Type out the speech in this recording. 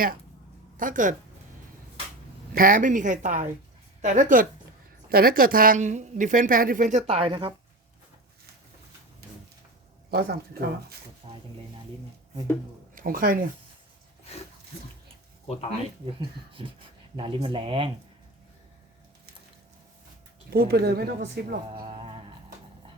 ถ้าเกิด แพ้ไม่มีใครตาย แต่ถ้าเกิดทาง defense แพ้ defense จะตายนะครับ130ครับ กดตายจังเลยนาริสเนี่ยเฮ้ย ของใครเนี่ย โกตาย นาริสมันแรง พูดไปเลยไม่ต้องกระซิบหรอก อ่า